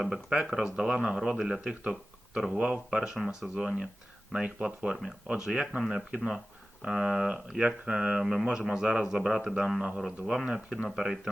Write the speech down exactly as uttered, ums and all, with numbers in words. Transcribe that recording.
Backpack роздала нагороди для тих, хто торгував в першому сезоні на їх платформі. Отже, як нам необхідно, е, як е, ми можемо зараз забрати дану нагороду? Вам необхідно перейти.